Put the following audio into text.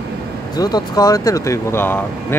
ずっと使われてるということはね。